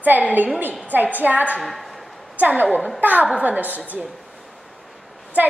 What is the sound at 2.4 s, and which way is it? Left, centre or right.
A woman's voice, right.